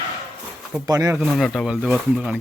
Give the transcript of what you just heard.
ഇപ്പോൾ പണി നടക്കുന്നുണ്ട് കേട്ടോ. വലത് ഭാഗത്ത് നമ്മൾ.